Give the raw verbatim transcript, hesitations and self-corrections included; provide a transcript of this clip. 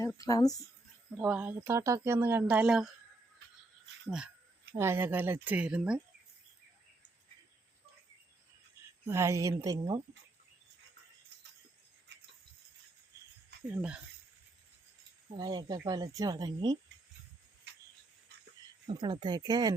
Friends, ഇവിടെ വാഴത്തോട്ടമൊക്കെ ഒന്ന് കണ്ടാലോ? വാഴ കൊലച്ചിരുന്ന് വാഴയും തെങ്ങും കണ്ടോ? വാഴയൊക്കെ കൊലച്ച് തുടങ്ങി. അപ്പോഴത്തേക്ക്.